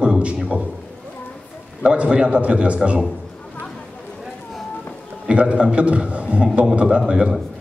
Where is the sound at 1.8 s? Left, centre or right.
Right.